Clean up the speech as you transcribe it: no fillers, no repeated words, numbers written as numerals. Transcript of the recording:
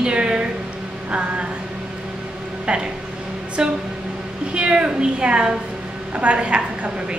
Better. So here we have about a half a cup of